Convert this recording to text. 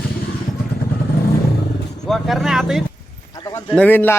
कर नाही आता. नवीन.